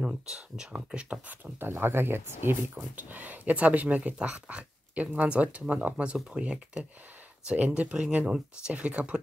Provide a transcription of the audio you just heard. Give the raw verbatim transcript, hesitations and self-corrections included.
Und in den Schrank gestopft und da lag er jetzt ewig. Und jetzt habe ich mir gedacht, ach, irgendwann sollte man auch mal so Projekte zu Ende bringen und sehr viel kaputt.